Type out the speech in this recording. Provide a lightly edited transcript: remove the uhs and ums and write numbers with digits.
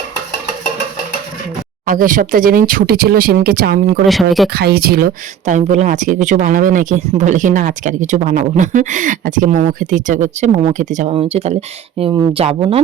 আগের সপ্তাহে যেদিন ছুটি ছিল সেদিনকে চাউমিন করে সবাইকে খাইয়েছিল। তাই আমি বললাম আজকে কিছু বানাবে নাকি? বলে কি না, আজকে আর কিছু বানাবো না, আজকে মোমো খেতে ইচ্ছা করছে, মোমো খেতে যাবো। আমি বলছি তাহলে যাবো না।